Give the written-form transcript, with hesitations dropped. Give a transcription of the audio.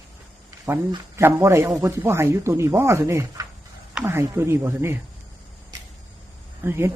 ฝันจำบ่ได้ เอา เพิ่นสิบ่ให้อยู่ตัวนี้บ่ซั่นนี่ มาให้ตัวนี้บ่ซั่นนี่ มันเห็น